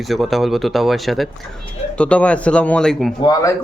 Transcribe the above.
কিছু কথা বলবো তোতা ভাইয়ের সাথে। তোতা ভাই, আসসালামু আলাইকুম। ওয়ালাইকুম।